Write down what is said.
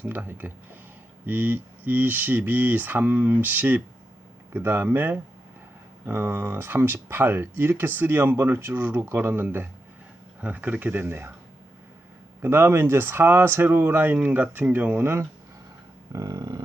이렇게 2, 22, 30, 그 다음에 38 이렇게 3 연번을 쭈르륵 걸었는데 그렇게 됐네요. 그 다음에 이제 4세로 라인 같은 경우는